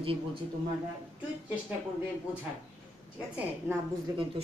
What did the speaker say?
বলছি, তোমরা একটু চেষ্টা করবে বোঝার, ঠিক আছে? না বুঝলে কিন্তু।